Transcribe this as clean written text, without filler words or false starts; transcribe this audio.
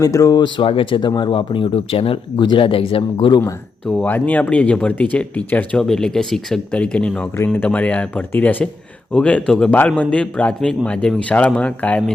મિત્રો, સ્વાગત છે તમારું આપણી YouTube channel Gujarat exam ગુરુમાં. તો આજની આપણી જે ભરતી છે ટીચર જોબ, એટલે કે શિક્ષક તરીકેની નોકરીની તમારી આ ભરતી રહેશે. ઓકે, તો કે બાલ મંદિર પ્રાથમિક માધ્યમિક શાળામાં કાયમી.